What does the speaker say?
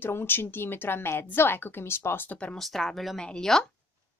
Un centimetro e mezzo, ecco che mi sposto per mostrarvelo meglio.